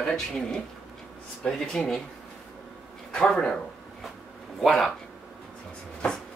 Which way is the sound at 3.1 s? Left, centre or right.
Centre.